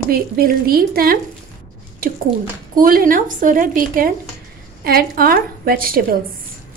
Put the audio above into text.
We will leave them to cool enough so that we can add our vegetables.